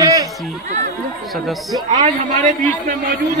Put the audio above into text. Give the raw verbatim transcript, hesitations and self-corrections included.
सदस्य जो आज हमारे बीच में मौजूद।